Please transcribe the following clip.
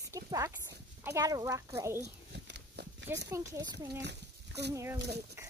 Skip rocks. I got a rock ready, just in case we go near a lake.